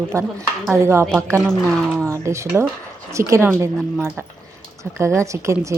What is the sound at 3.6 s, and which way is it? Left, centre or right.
Speech, right.